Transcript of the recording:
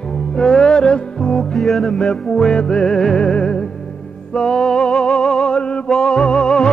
Eres tú quien me puede salvar.